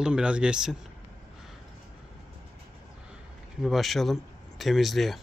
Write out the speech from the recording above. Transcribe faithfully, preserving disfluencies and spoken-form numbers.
Biraz geçsin. Şimdi başlayalım temizliğe.